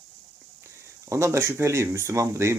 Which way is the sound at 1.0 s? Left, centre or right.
Right.